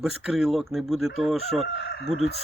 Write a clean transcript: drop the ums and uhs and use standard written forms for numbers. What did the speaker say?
Безкрилок, не буде того, що будуть.